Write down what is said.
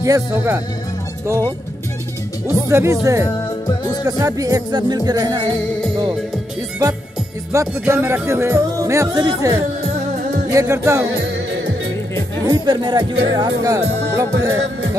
Case होगा तो उस सभी से उसके साथ भी एक साथ मिलकर रहना है। तो इस बात को ध्यान में रखते हुए मैं आप सभी से ये करता हूँ, यहीं पर मेरा जो है आज का ब्लॉग जो है।